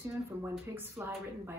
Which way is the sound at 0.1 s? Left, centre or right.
Centre.